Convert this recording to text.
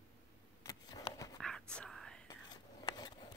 Outside.